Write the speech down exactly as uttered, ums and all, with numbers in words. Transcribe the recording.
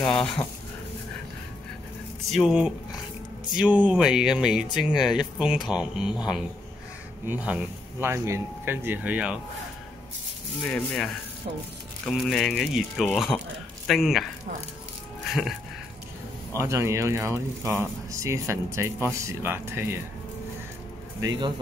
啊！椒椒味嘅味精啊，一風堂五行五行拉麵，跟住佢有咩咩啊？咁靚嘅熱嘅喎，叮啊！我仲要有呢個思神仔波士拿鐵啊！你嗰個。